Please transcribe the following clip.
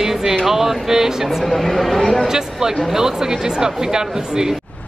Amazing, all the fish, it's just like, it looks like it just got picked out of the sea.